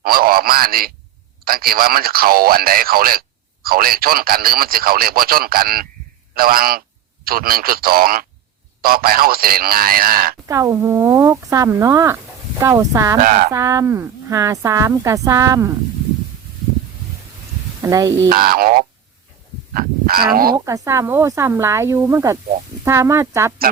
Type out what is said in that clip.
หวยออกมานี่ สังเกตว่ามันจะเข้าอันใด เข้าเลขชนกัน หรือมันจะเข้าเลขบ่ชนกัน ระหว่างชุดหนึ่งชุดสอง ต่อไปเฮาก็สิเล่นง่ายนะ 96 ซ้ำเนาะ 93 ก็ซ้ำ 53 ก็ซ้ำ อันใดอีก 56 56 ก็ซ้ำ โอ้ ซ้ำหลายอยู่ มันก็ถ้ามาจับ